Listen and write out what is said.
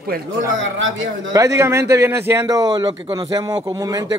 No lo agarrás, viejo. Prácticamente viene siendo lo que conocemos comúnmente.